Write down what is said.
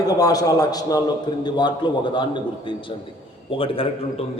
భాషా లక్షణాల్లో క్రింది వాటిలో ఒకదాన్ని గుర్తించండి. ఒకటి కరెక్ట్ ఉంటుంది.